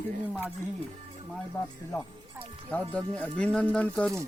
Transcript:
मी माझी मायबाप तिला त्याबद्दल मी अभिनंदन करून.